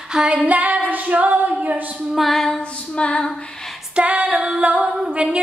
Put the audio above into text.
I never show your smile, smile. Stand alone when you.